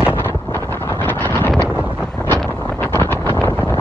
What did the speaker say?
(no speech)